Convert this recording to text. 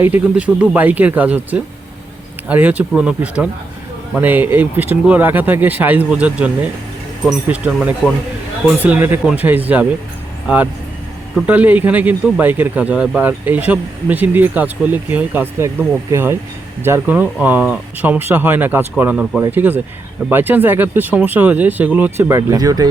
এইটা কিন্তু শুধু বাইকের কাজ হচ্ছে। আর এই হচ্ছে পুরোনো পিস্টন, মানে এই পিস্টনগুলো রাখা থাকে সাইজ বোঝার জন্যে, কোন পিস্টন মানে কোন কোন সিলিন্ডারে কোন সাইজ যাবে। আর টোটালি এইখানে কিন্তু বাইকের কাজ হয়। বা এইসব মেশিন দিয়ে কাজ করলে কী হয়, কাজটা একদম ওকে হয়, যার কোনো সমস্যা হয় না কাজ করানোর পরে, ঠিক আছে। বাই চান্স এক আধ পিস সমস্যা হয়ে যায়, সেগুলো হচ্ছে ব্যাড লাক। ভিডিওটা।